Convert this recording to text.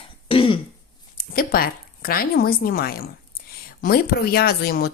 Тепер крайню ми знімаємо. Ми пров'язуємо.